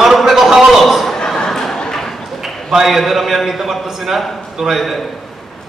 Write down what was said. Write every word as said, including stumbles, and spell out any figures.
আমার উপরে কথা বলো। ভাই, এদের আমি আর নিতে পারতেছি না, তোরাই দেখ।